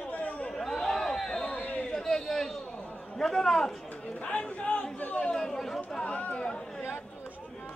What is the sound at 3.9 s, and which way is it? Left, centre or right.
A man's voice, left.